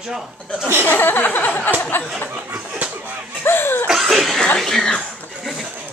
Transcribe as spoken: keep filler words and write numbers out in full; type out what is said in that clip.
John.